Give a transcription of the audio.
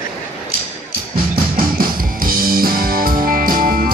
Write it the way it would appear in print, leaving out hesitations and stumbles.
(no speech)